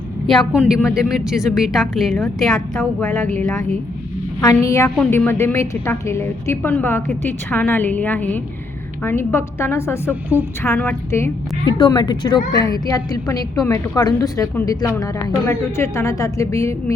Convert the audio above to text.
या कुंडीमध्ये मिरचीचं बी टाकलेलं, ते आत्ता उगवायला लागलेलं आहे. आणि या कुंडीमध्ये मेथी टाकलेली आहे, ती पण बघा किती छान आलेली आहे आणि बघतानाच असं खूप छान वाटते. ही टोमॅटोची रोपे आहेत, यातील पण एक टोमॅटो काढून दुसऱ्या कुंडीत लावणार आहे. टोमॅटो चिरताना त्यातले बी मी.